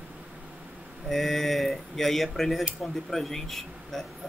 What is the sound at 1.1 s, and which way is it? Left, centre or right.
Speech, centre.